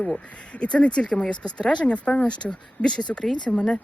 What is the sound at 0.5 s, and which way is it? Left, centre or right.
Speech, left.